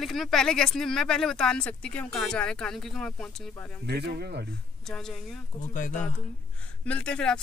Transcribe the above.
लेकिन मैं पहले गेस नहीं, मैं पहले बता नहीं सकती कि हम कहाँ जा रहे हैं कहाँ नहीं, क्योंकि वहाँ पहुँच नहीं पा रहे हम। ले जाओगे गाड़ी? जहाँ जाएंगे आपको बता दूँगी। मिलते हैं फिर आप।